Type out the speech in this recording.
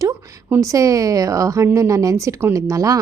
ಹುಣಸೆ ಹಣ್ಣನ್ನು ನೆನೆಸಿಟ್ಕೊಂಡಿದ್ನಲ್ಲ.